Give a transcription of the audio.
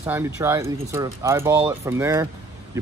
Time you try it, and you can sort of eyeball it from there. You